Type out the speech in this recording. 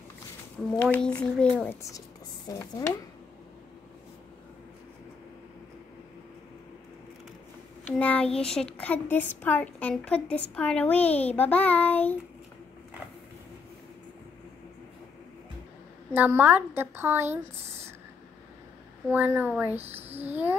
More easy way, let's take the scissor. Now you should cut this part and put this part away. Bye-bye. Now mark the points, one over here.